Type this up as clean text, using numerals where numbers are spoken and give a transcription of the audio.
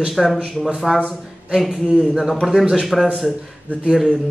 Estamos numa fase em que não perdemos a esperança de ter